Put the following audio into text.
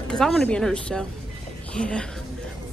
Because I want to be a nurse, so yeah.